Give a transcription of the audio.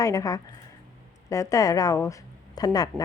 นะคะ แล้วแต่เราถนัดนะ